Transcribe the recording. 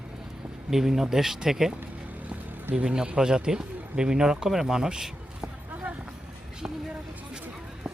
বিভিন্ন দেশ থেকে বিভিন্ন প্রজাতির বিভিন্ন রকমের মানুষ।